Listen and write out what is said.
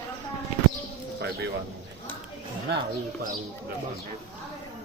ભાઈ બે વાર. ના, આવું. દર્શન.